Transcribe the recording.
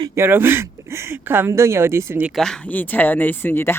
여러분, 감동이 어디 있습니까? 이 자연에 있습니다.